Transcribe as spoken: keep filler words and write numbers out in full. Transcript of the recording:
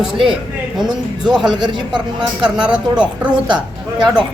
भोसले म्हणून जो हलगर्जीपणा करणारा तो डॉक्टर होता, त्या डॉक्टर.